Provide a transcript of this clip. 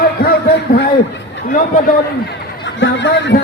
เข้าเส้นชัยนพดล จากบ้าน